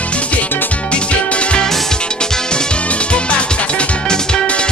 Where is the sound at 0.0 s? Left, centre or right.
Left.